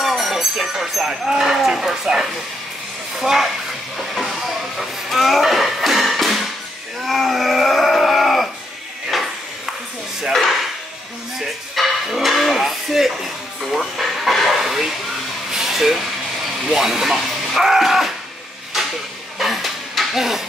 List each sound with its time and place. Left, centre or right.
0.0 s speech: centre
4.0 s music: centre
7.1 s livestock: centre
9.1 s ping: centre
11.3 s a sound: centre
16.6 s speech: centre
19.3 s a sound: centre